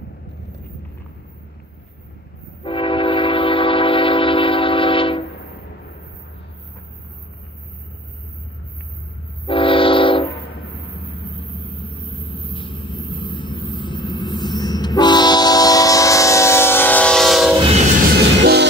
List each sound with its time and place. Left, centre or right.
2.6 s train: left
9.5 s train: left
11.5 s vehicle: left; by 17.6 s centre
18.4 s train: right